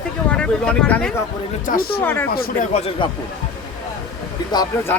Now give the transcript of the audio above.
থেকে অর্ডার করতে এগুলো অনেক দামি পারবেন। কাপড়, এগুলো 400 দ্রুত অর্ডার করবেন। 500 টাকা গজের কাপড়, কিন্তু আপনার।